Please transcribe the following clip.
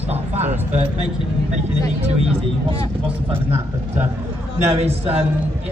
Start fast, but making it too easy, what's the fun in that? But no, it's.